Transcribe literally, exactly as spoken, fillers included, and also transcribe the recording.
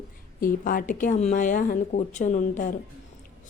ఈ పాటికే అమ్మాయా అని కూర్చొని ఉంటారు.